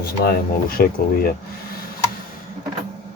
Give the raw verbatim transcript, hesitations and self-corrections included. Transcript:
Знаємо лише коли я.